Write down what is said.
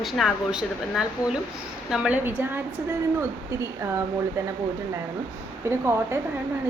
ആഘോഷിച്ചത്. എന്നാൽ പോലും നമ്മൾ വിചാരിച്ചതിൽ നിന്ന് ഒത്തിരി മുകളിൽ തന്നെ പോയിട്ടുണ്ടായിരുന്നു. പിന്നെ കോട്ടയത്തായതുകൊണ്ടാണ്.